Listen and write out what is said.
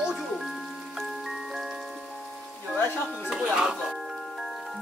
好久了，又来想横死我鸭子。